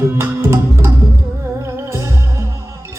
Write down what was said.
(no speech)